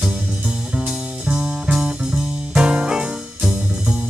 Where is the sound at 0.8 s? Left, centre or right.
Centre.